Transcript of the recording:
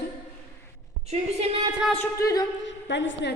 Çünkü senin hayatını az çok duydum. Ben de senin.